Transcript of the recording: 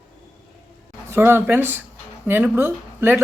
చూడండి ఫ్రెండ్స్, నేను ఇప్పుడు ప్లేట్లో.